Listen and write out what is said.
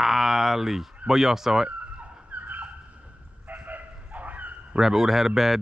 Golly. But y'all saw it. Rabbit would have had a bad